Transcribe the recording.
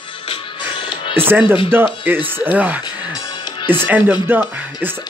It's end of the it's end of the it's.